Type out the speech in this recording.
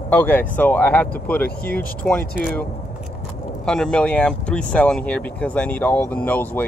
Okay, so I have to put a huge 2200 milliamp 3 cell in here because I need all the noseway